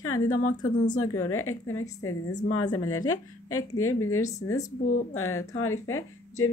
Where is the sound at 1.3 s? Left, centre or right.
Left.